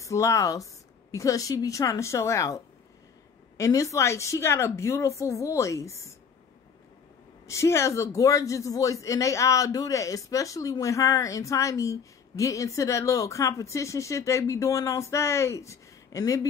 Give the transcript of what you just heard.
Lost because she be trying to show out. And it's like she got a beautiful voice. She has a gorgeous voice, and they all do that, especially when her and Tiny get into that little competition shit they be doing on stage. And it be